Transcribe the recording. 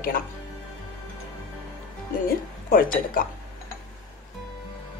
ഇനി കുഴച്ചെടുക്കാം.